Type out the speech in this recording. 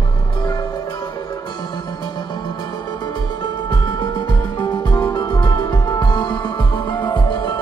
(no speech)